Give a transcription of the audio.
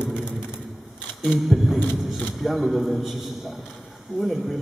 Impellenti sul piano delle necessità. Una è quella